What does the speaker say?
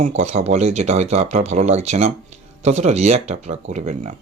কথা বলে যেটা হয়তো আপনার ভালো লাগছে না, ততটা রিয়্যাক্ট আপনারা করবেন না।